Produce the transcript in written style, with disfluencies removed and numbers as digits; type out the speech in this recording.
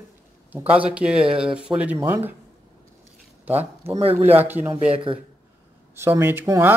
No caso aqui é folha de manga, tá? Vou mergulhar aqui num becker somente com água.